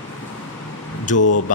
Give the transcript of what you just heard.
जो।